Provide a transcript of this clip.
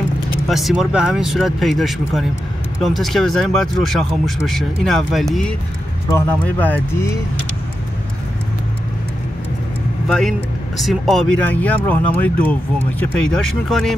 و سیما رو به همین صورت پیداش می‌کنیم. لامپ تست که بزنیم باید روشن خاموش بشه. این اولی، راهنمای بعدی و این سیم آبی رنگی هم راهنمای دومه که پیداش می‌کنیم.